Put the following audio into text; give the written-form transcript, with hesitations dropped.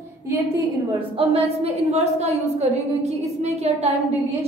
ये थी इनवर्स। अब मैं इसमें इनवर्स का यूज कर रही हूँ क्योंकि इसमें क्या टाइम डिले।